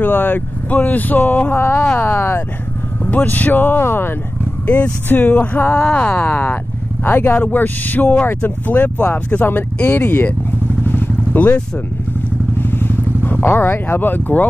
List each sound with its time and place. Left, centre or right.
0.0 s speech: left
1.5 s speech: left
3.0 s speech: left
4.6 s speech: left
10.9 s vehicle: left
12.5 s vehicle: left